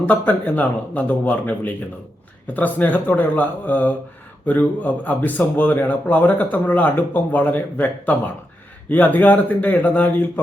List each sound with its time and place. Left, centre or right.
0.1 s speech: left